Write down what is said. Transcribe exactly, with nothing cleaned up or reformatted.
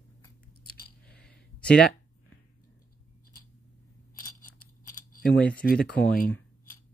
See that? It went through the coin.